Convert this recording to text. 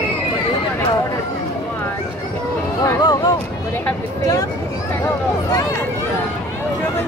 But they want to order to watch. Go, go, go. But they have the same kind of.